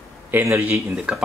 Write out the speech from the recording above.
Energy in the